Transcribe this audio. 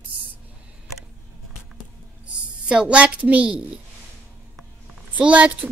Select me. Select.